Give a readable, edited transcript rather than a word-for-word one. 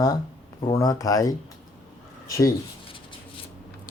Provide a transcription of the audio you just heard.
પૂર્ણ થાય છે.